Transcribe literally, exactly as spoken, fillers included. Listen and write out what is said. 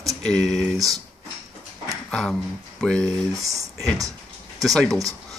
Is um, with H I D disabled.